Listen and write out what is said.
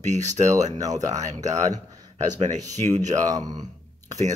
Be still and know that I am God, has been a huge thing.